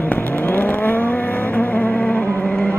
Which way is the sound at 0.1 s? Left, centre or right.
Left.